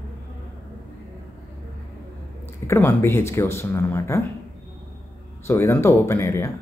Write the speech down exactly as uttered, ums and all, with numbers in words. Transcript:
ఇక్కడ one BHK వస్తుందన్నమాట. So ఇదంతా ఓపెన్ ఏరియా.